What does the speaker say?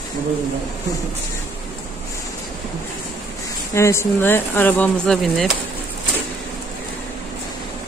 Evet, şimdi arabamıza binip.